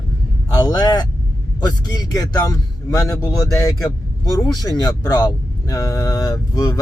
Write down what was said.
Але оскільки там в мене було деяке порушення прав в